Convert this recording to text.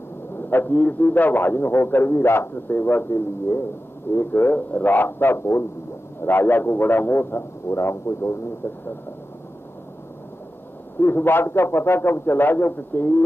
अकीर्ति का भाजन होकर भी राष्ट्र सेवा के लिए एक रास्ता खोल दिया। राजा को बड़ा मोह था, वो राम को छोड़ नहीं सकता था। इस बात का पता कब चला? जब कैकेयी।